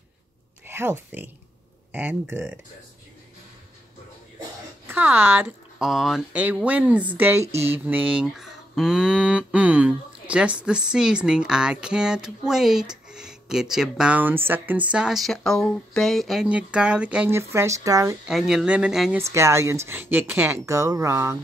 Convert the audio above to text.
Healthy and good. Cod on a Wednesday evening. Just the seasoning. I can't wait. Get your bone sucking sauce, your Old Bay, and your garlic, and your fresh garlic, and your lemon, and your scallions. You can't go wrong.